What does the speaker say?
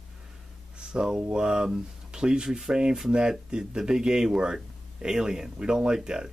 So please refrain from that, the big A word, alien. We don't like that.